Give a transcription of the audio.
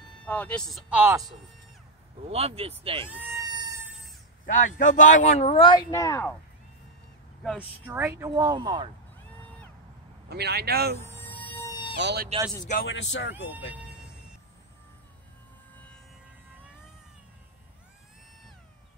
Oh, this is awesome. Love this thing. Guys, go buy one right now. Go straight to Walmart. I mean, I know all it does is go in a circle, but.